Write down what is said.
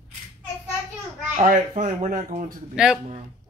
It's such a red. All right, fine. We're not going to the beach tomorrow.